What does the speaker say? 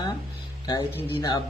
Kahit hindi na.